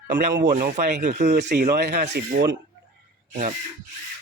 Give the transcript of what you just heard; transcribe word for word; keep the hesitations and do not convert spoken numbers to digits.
กำลังโวลต์ของไฟคือคือ สี่ร้อยห้าสิบ โวลต์ นะครับ